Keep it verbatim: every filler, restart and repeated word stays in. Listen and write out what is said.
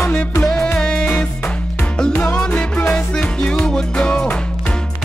Lonely place, a lonely place if you would go.